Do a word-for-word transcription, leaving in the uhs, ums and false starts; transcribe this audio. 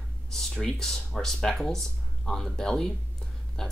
Streaks or speckles on the belly.